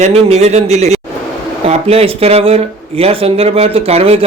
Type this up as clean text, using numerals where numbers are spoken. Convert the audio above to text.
यांनी निवेदन दिले. आपल्या स्तरावर या संदर्भात कारवाई.